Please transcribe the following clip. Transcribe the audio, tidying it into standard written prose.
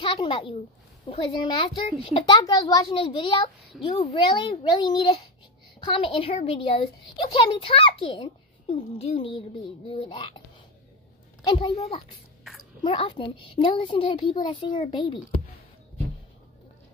Talking about you, Inquisitor Master. If that girl's watching this video, you really, really need to comment in her videos. You can't be talking. You do need to be doing that. And play Roblox more often. Don't listen to the people that say you're a baby.